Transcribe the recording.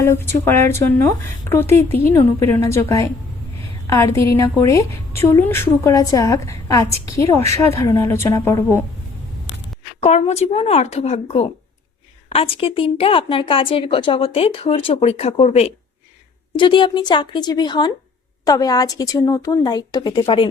ভালো কিছু করার জন্য প্রতিদিন অনুপ্রেরণা যোগায়। আর দেরি না করে চলুন শুরু করা যাক আজকের অসাধারণ আলোচনা পর্ব। কর্মজীবন ও অর্থভাগ্য। আজকের দিনটা আপনার কাজের জগতে ধৈর্য পরীক্ষা করবে। যদি আপনি চাকরিজীবী হন, তবে আজ কিছু নতুন দায়িত্ব পেতে পারেন।